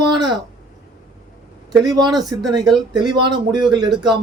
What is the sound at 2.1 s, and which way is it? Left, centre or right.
Speech, centre.